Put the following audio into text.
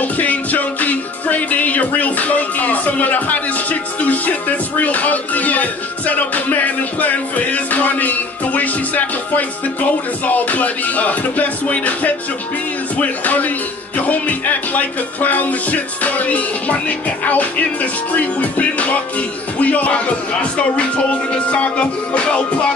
Cocaine junkie, grade A, you're real flunky. Some of the hottest chicks do shit that's real ugly. Like set up a man and plan for his money. The way she sacrificed the goat is all bloody. The best way to catch a bee is with honey. Your homie act like a clown, the shit's funny. My nigga out in the street, we been lucky. We all a story told in the saga about plot.